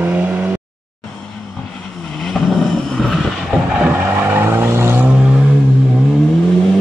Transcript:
(no speech)